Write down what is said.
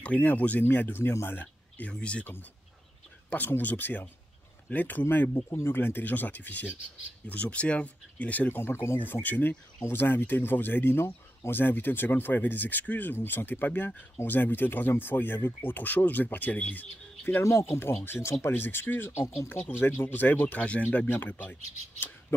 Apprenez à vos ennemis à devenir malins et rusés comme vous. Parce qu'on vous observe. L'être humain est beaucoup mieux que l'intelligence artificielle. Il vous observe, il essaie de comprendre comment vous fonctionnez. On vous a invité une fois, vous avez dit non. On vous a invité une seconde fois, il y avait des excuses, vous ne vous sentez pas bien. On vous a invité une troisième fois, il y avait autre chose, vous êtes parti à l'église. Finalement, on comprend. Ce ne sont pas les excuses, on comprend que vous avez votre agenda bien préparé.